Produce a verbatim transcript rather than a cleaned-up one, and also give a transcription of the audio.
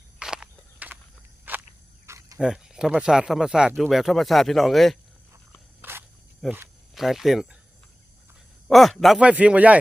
เอ้ยธรรมศาสตร์ธรรมศาสตร์อยู่แบบธรรมชาติพี่น้องเอ้ย เอ้ยกางเต็นท์ โอ้ดังไฟฟิงบ่ยาย